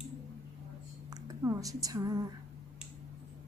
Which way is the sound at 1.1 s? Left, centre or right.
Centre.